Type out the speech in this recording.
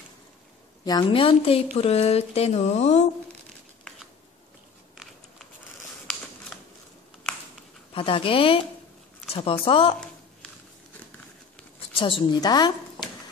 양면 테이프를 뗀 후 바닥에 접어서 붙여줍니다.